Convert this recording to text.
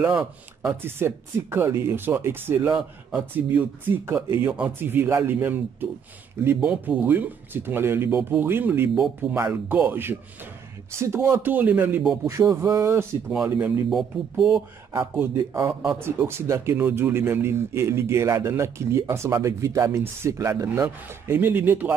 Antiseptik, li son ekselan antibiotik e yon antiviral li menm tou. Li bon pou rim, sitwon li bon pou rim, li bon pou malgòj. Sitwon an tou li menm li bon pou cheve, sitwon an li menm li bon pou po, akoz de antioksidan ke nou di w li menm li gen ladann nan ki lye ansanm avèk vitamin C k ladann nan, ebyen li netwaye.